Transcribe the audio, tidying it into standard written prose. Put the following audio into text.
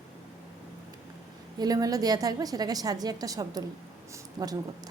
এলোমেলো দেওয়া থাকবে, সেটাকে সাজিয়ে একটা শব্দ গঠন করতে।